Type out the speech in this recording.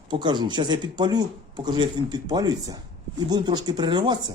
Покажу. Зараз я підпалю, покажу, як він підпалюється. І будемо трошки перериватися.